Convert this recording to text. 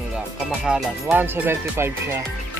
Lang, kamahalan. 175 siya.